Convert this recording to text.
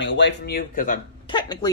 Away from you because I technically